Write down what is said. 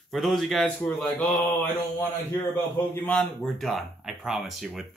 For those of you guys who are like, oh, I don't want to hear about Pokemon, we're done. I promise you with